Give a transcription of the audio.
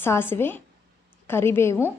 ಸಾಸಿವೆ, ಕರಿಬೇವು.